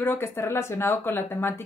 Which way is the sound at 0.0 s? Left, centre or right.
Left.